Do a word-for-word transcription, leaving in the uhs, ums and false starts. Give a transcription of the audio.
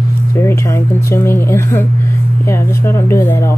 It's very time consuming, and um, yeah, that's why I don't do it that often.